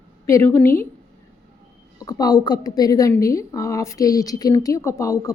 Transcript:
పెరుగుని ఒక పావు కప్పు పెరుగండి. హాఫ్ కేజీ చికెన్కి ఒక పావు కప్పు.